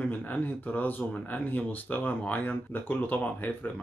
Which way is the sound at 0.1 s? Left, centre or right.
Left.